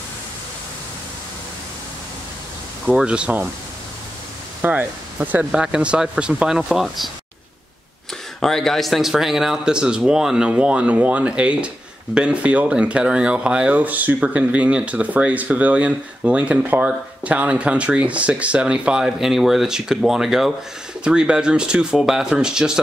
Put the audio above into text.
Gorgeous home. All right, let's head back inside for some final thoughts. All right, guys, thanks for hanging out. This is 1118 Benfield in Kettering, Ohio. Super convenient to the Fraze Pavilion, Lincoln Park, Town and Country, 675, anywhere that you could want to go. 3 bedrooms, 2 full bathrooms, just